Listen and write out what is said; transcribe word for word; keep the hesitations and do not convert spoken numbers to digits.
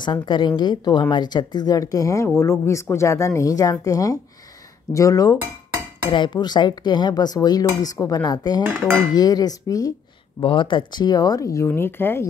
पसंद करेंगे। तो हमारे छत्तीसगढ़ के हैं वो लोग भी इसको ज़्यादा नहीं जानते हैं, जो लोग रायपुर साइड के हैं बस वही लोग इसको बनाते हैं। तो ये रेसिपी बहुत अच्छी और यूनिक है।